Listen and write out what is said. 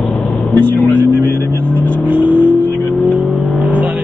Et sinon la GTB elle est bien. Je rigole.